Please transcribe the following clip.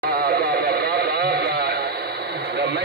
The